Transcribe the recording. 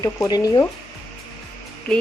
করে নিও।